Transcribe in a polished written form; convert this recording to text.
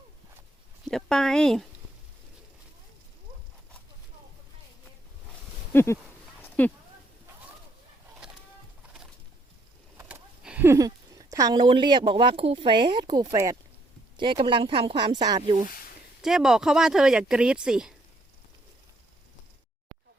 เดี๋ยวไป ทางนู้นเรียกบอกว่าคู่แฝดคู่แฝด เจ๊กำลังทำความสะอาดอยู่ เจ๊บอกเขาว่าเธออย่ากรีดสิ